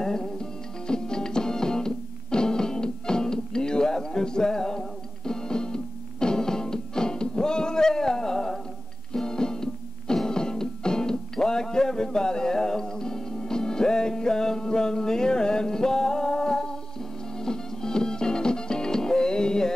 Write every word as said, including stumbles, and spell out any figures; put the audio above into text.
You ask yourself who they are. Like everybody else, they come from near and far. Hey, yeah.